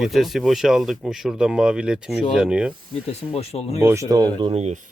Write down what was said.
Vitesi boşa aldık mı şurada mavi ledimiz yanıyor. Vitesin boşta olduğunu gösteriyor. Boşta olduğunu gösteriyor.